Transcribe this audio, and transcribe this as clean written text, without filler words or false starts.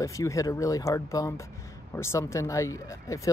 If you hit a really hard bump or something, I feel